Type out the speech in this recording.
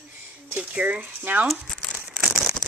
Take care now.